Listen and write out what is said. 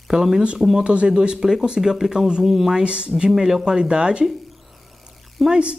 Pelo menos o Moto Z2 Play conseguiu aplicar um zoom mais de melhor qualidade. Mas